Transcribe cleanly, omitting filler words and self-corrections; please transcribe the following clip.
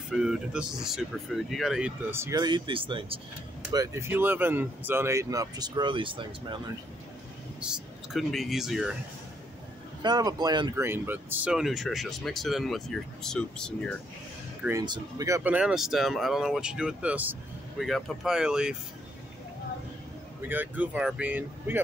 Food. This is a superfood. You gotta eat this. You gotta eat these things. But if you live in zone 8 and up, just grow these things, man. Couldn't be easier. Kind of a bland green, but so nutritious. Mix it in with your soups and your greens. And we got banana stem. I don't know what you do with this. We got papaya leaf. We got guvar bean. We got